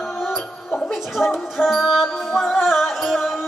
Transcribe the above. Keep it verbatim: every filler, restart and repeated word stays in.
บอกว่าไม่ชอบ ฉันถามว่าอิ่ม